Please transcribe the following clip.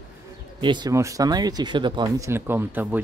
Если можешь установить, еще дополнительная комната будет.